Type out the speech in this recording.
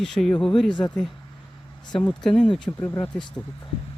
Ще його вирізати, саму тканину, чим прибрати стовп.